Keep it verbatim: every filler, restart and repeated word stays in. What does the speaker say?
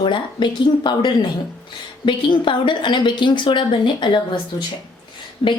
Soda, baking powder નહીં. Baking powder અને baking soda બંને અલગ વસ્તુ છે.